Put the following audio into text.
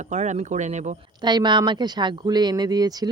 করার আমি করে নেব। তাই মা আমাকে শাকগুলো এনে দিয়েছিল।